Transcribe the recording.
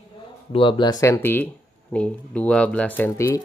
12 cm. Nih, 12 cm.